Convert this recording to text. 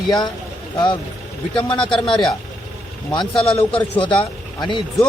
या विटंबना करणाऱ्या माणसाला लवकर शोधा आणि जो.